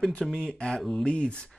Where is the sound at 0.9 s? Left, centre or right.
Centre.